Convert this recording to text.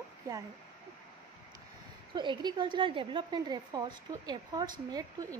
क्या है। So agricultural development refers to efforts made to